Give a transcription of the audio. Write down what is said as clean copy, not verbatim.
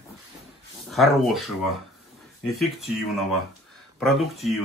Хорошего, эффективного, продуктивного.